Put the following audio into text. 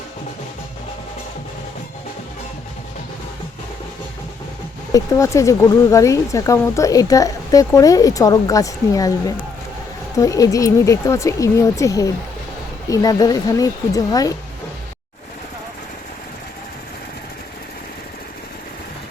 দেখতে পাচ্ছ যে গরুর গাড়ি চাকা মতো, এটাতে করে এই চড়ক গাছ নিয়ে আসবে। তো এই যে ইনি দেখতে পাচ্ছ, ইনি হচ্ছে হেড, ইনাদের এখানেই পুজো হয়।